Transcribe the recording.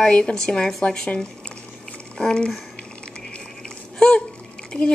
Sorry, you can see my reflection. I can hear.